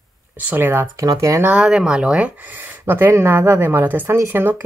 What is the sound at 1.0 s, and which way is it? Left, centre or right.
Speech, right.